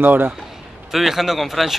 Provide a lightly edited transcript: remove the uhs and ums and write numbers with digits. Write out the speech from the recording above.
Ahora? Estoy viajando con Fran.